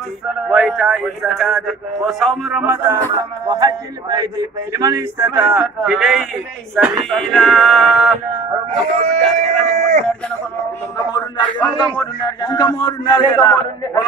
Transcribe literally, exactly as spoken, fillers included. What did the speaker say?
وإيتاء الزكاة وصوم رمضان وحج البيت لمن استطاع إليه سبيلا.